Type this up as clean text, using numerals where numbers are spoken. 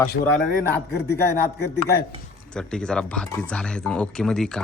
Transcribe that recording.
Ashore आला रे, नात करते काय, नात करते काय. तर ठीक आहे, चला, भात बीत झाला आहे ओके मध्ये. का?